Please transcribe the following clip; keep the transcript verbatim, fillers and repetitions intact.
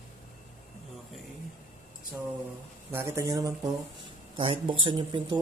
Okay. So, nakita niyo naman po, kahit buksan yung pinto.